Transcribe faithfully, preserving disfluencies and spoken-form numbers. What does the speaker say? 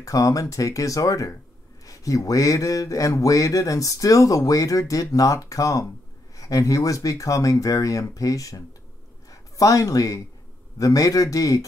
Come and take his order. He waited and waited, and still the waiter did not come, and he was becoming very impatient. Finally, the maitre d'